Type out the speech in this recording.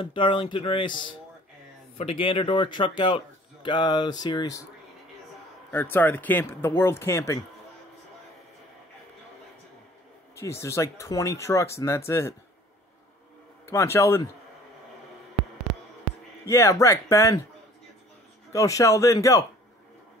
Darlington race for the Gandador Truck Out series. Or sorry, the World Camping. Jeez, there's like 20 trucks and that's it. Come on, Sheldon. Yeah, wreck, Ben. Go, Sheldon, go.